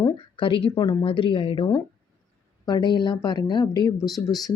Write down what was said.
கருகி போன மாதிரி ஆகிடும். வடையெல்லாம் பாருங்கள், அப்படியே புசு புசுன்னு.